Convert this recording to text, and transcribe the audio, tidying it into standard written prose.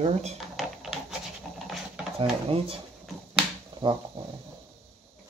Dirt. Tighten it clockwise.